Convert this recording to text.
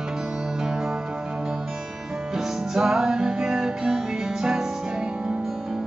This time of year can be testing.